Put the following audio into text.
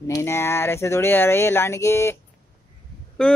नहीं ना यार, ऐसे थोड़ी यार. ये लांडगे.